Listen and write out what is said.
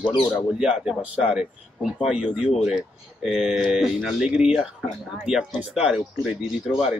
Qualora vogliate passare un paio di ore in allegria, di acquistare oppure di ritrovare.